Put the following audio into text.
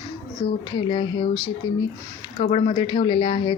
So ठेवले आहे. उशी ते मी कबडमध्ये ठेवलेले आहेत.